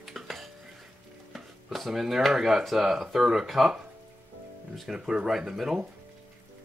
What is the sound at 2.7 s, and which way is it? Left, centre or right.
Speech, centre.